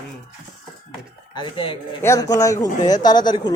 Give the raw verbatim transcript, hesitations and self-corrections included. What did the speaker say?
আগে তো এক- এতক্ষণ লাগে খুলতে, তাড়াতাড়ি খুলো।